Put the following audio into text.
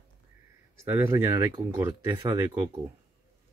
Esta vez rellenaré con corteza de coco.